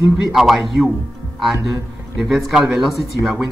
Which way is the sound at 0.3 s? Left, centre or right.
Centre.